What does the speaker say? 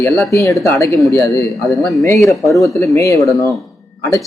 எல்லாத்தையும் எடுத்து அடைக்க முடியாது. அதுங்கெல்லாம் மேயிற பருவத்தில் மேய விடணும். அடைச்சி.